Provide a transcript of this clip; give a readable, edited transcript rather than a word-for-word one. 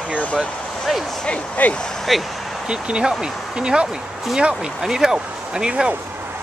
Here, but hey, hey, hey, hey, can you help me? Can you help me? Can you help me? I need help. I need help.